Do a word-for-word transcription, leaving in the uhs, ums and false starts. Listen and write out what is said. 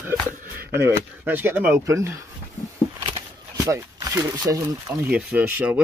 Anyway, let's get them open. Let's see what it says on, on here first, shall we?